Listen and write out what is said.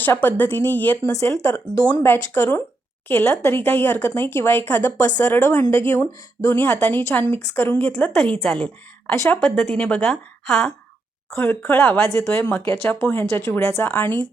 अशा पद्धतीने येत नसेल तर 2 बॅच करून केलं तरी काही हरकत नाही किंवा एखादं पसरडं भांडं घेऊन दोन्ही हातांनी छान मिक्स करून घेतलं तरी चालेल. अशा पद्धतीने बघा हा खळखळ आवाज येतोय मक्याच्या पोह्यांच्या चिवड्याचा आणि.